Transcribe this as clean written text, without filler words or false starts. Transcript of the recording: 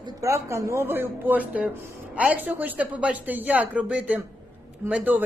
Відправка Новою поштою. А якщо хочете побачити, як робити медовий